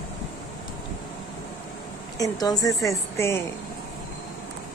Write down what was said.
Entonces,